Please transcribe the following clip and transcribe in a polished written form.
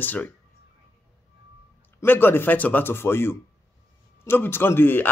May God dey fight your battle for you. No be to come dey.